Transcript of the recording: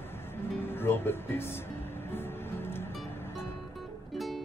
Drill bit piece.